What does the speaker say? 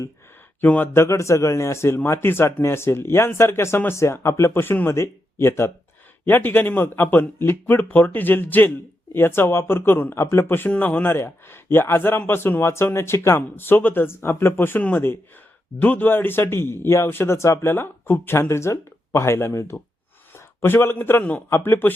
किंवा दगड चघळणे असेल, माती चाटणे असेल, यांसारख्या समस्या आपल्या पशूंमध्ये येतात. या ठिकाणी मग आपण लिक्विड फॉर्टिजेल जेल याचा वापर करून आपल्या पशूंना होणाऱ्या या आजारांपासून वाचवण्याचे काम, सोबतच आपल्या पशूंमध्ये दूध वाढीसाठी या औषधाचा आपल्याला खूप छान रिझल्ट पाहायला मिळतो. पशुपालक मित्रांनो, आपले पशु.